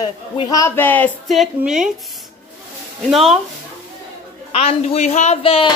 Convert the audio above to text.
We have steak meat, you know, and we have.